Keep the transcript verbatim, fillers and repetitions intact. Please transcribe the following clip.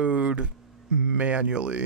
manually.